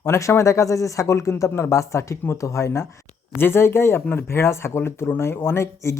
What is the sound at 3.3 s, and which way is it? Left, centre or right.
Speech, left.